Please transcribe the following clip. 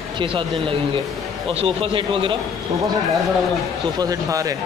6-7 दिन लगेंगे। और सोफ़ा सेट वगैरह? सोफ़ा सेट बाहर पड़ा हुआ है। सोफ़ा सेट बाहर है।